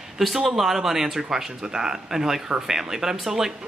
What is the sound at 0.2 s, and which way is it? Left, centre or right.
Speech, centre.